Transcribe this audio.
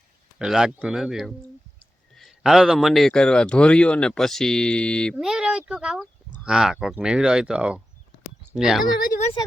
લાગતું નથી એવું. હાલો તો મંડી કરવા ધોર્યો ને પછી. નેવરા હોય તો કોક આવો. હા, કોક નેવરા હોય તો આવો. તમારે બાજુ વરસાદ.